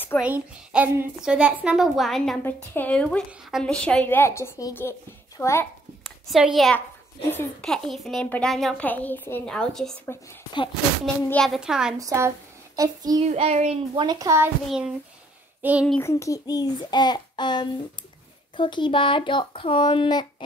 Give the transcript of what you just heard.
Screen. And so that's number one. Number two, I'm gonna show you it. Just need to get to it. So yeah, this is Pat Heffernan, but I'm not Pat Heffernan. I was just with Pat Heffernan the other time. So if you are in Wanaka, then you can get these at cookiebar.com.